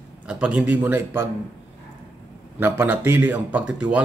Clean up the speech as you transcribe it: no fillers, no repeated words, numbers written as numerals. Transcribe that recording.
At pag hindi mo na napanatili ang pagtitiwala